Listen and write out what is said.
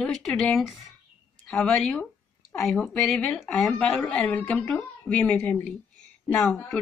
Hello students, how are you? I hope very well. I am Parul and welcome to VMA family. Now